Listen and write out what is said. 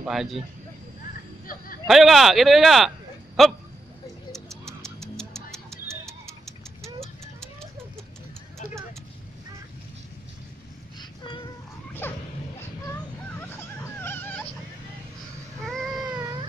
Pak Haji. Ayo Kak, gitu Kak. Hop.